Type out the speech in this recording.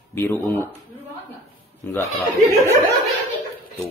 Biru ungu. Enggak terlalu. Tuh.